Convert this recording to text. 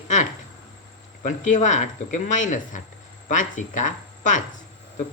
8. પણ કેવા 8? તો કે -8. 5 એકા 5. તો.